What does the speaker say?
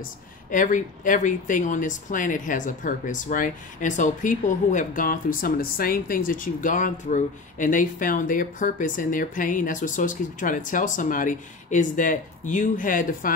Everything on this planet has a purpose, right? And so people who have gone through some of the same things that you've gone through and they found their purpose in their pain, that's what Source keeps trying to tell somebody, is that you had to find